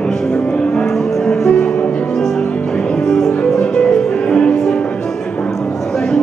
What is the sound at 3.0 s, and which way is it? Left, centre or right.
Music, centre.